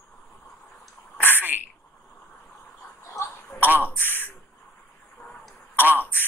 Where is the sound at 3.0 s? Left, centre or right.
Left.